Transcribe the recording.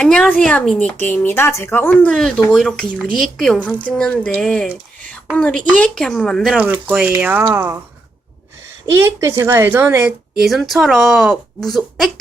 안녕하세요, 미니게입니다. 제가 오늘도 이렇게 유리액괴 영상 찍는데 오늘은 이 액괴 한번 만들어 볼 거예요. 이 액괴 제가 예전처럼 무슨 액괴